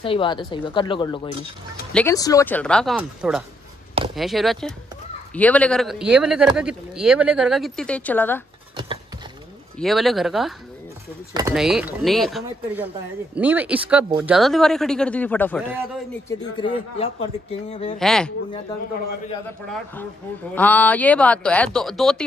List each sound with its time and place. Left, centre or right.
0.0 s speech: centre
1.9 s a man's voice: centre
9.8 s a man's voice: centre
16.3 s a man's voice: centre
17.9 s a man's voice: centre
20.5 s a man's voice: centre